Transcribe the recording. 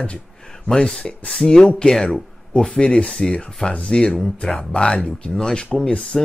Mas se eu quero oferecer, fazer um trabalho que nós começamos